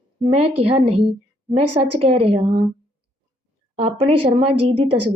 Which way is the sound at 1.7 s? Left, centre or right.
Right.